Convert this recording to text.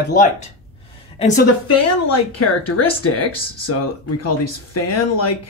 Light. And so the fan-like characteristics, so we call these fan-like